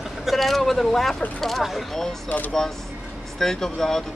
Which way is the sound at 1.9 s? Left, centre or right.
Centre.